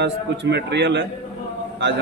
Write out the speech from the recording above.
कुछ मटेरियल है। आज।